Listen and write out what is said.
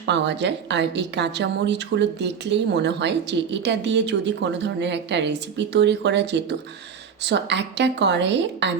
পাওয়া যায়। আর এই কাঁচামরিচগুলো দেখলেই মনে হয় যে এটা দিয়ে যদি কোনো ধরনের একটা রেসিপি তৈরি করা যেত। সো একটা কড়াইয়ে আমি